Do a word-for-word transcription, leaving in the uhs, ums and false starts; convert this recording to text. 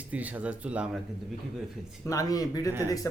তিরিশ হাজার চুলা আমরা কিন্তু বিক্রি করে ফেলছি। না, আমি ভিডিওতে হ্যাঁ। দেখছি।